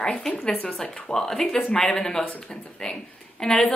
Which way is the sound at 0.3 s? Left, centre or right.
Left.